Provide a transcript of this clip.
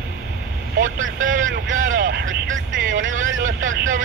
437, we got a restricting. When you're ready, let's start shoving.